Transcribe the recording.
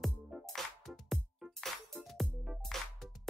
(no speech)